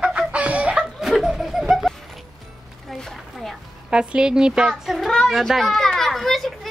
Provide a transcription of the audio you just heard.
Тройка моя. Последние 5 заданий.